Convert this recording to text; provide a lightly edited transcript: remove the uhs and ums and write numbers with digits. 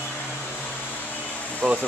Both of